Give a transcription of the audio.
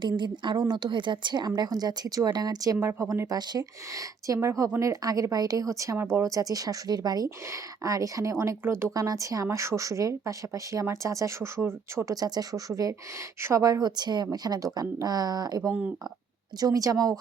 দিন দিন আরও উন্নত হয়ে যাচ্ছে। আমরা এখন যাচ্ছি চুয়াডাঙ্গার চেম্বার ভবনের পাশে। চেম্বার ভবনের আগের বাড়িটাই হচ্ছে আমার বড় চাচির শাশুড়ির বাড়ি। আর এখানে অনেকগুলো দোকান আছে আমার শ্বশুরের, পাশাপাশি আমার চাচা শ্বশুর, ছোট চাচা শ্বশুরের, সবার হচ্ছে এখানে দোকান এবং জমি জমাও।